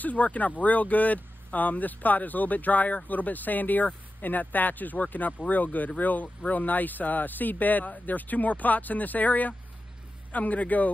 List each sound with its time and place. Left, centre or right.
0.0 s speech: left